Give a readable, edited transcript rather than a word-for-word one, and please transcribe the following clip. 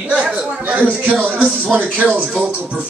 Here's Carol. This is one of Carol's vocal performances.